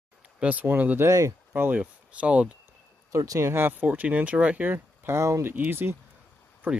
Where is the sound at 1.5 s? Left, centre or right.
Right.